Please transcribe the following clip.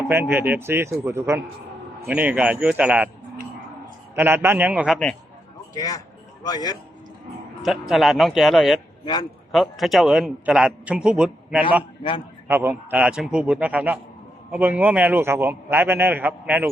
แฟนเพจ FC สู่ผู้ทุกคน มื้อนี้ก็อยู่ตลาด ตลาดบ้านหยังก็ครับนี่ หนองแกร้อยเอ็ด ตลาดหนองแกร้อยเอ็ด แม่น เขาเจ้าเอิ้นตลาดชมพูบุตรแม่นบ่ แม่น ครับผมตลาดชมพูบุตรเนาะครับเนาะมาเบิ่งงัวแม่ลูกครับผมหลายปานใดครับแม่ลูก